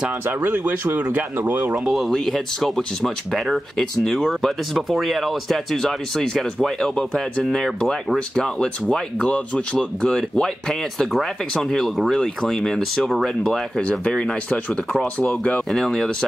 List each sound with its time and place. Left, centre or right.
0.4 s speech: right
1.9 s speech: centre
13.8 s speech: centre